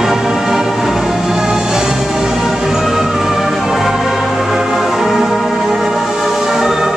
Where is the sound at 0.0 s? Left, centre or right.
Centre.